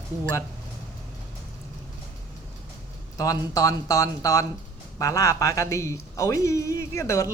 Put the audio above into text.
อวด ตอนปลาล่าปลากระดีโอ้ยกระโดด